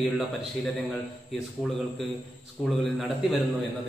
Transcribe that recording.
പരിശീലനങ്ങൾ ഈ സ്കൂളുകളിൽ നടത്തി വരുന്നു എന്നത്.